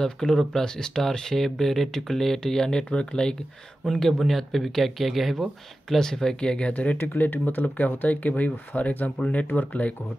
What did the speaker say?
Of chloroplast, star shaped, reticulate या network like, उनके बुनियाद पे भी क्या किया गया है, वो क्लासीफाई किया गया है। तो रेटिकुलेट मतलब क्या होता है कि भाई for example network like हो।